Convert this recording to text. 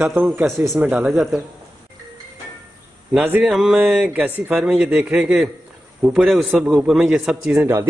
दिखाता हूँ कैसे इसमें डाला जाता है। नाज़रीन, हम गैसीफायर में ये देख रहे हैं कि ऊपर है, उस सब ऊपर में ये सब चीज़ें डाल दी।